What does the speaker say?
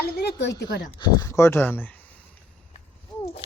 দিলে তো হইতে কয়টা? কয়টা আনে?